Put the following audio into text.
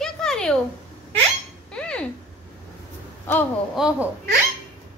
क्या खा रहे हो? ओहो ओहो।